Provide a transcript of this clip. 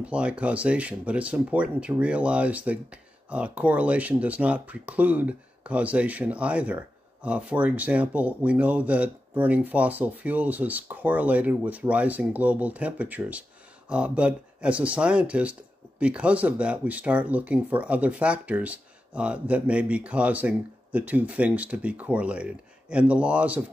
Imply causation, but it's important to realize that correlation does not preclude causation either. For example, we know that burning fossil fuels is correlated with rising global temperatures. But as a scientist, because of that, we start looking for other factors that may be causing the two things to be correlated. And the laws of